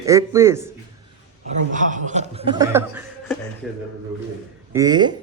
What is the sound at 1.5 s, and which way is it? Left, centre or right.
Speech, right.